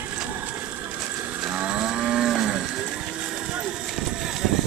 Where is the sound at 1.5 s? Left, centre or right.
Right.